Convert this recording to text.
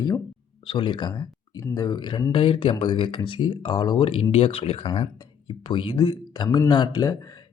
சொல்லியிருக்காங்க. இந்த 2050 vacancy all over இந்தியாவுக்கு சொல்லியிருக்காங்க. இப்போ இது தமிழ்நாட்டில்.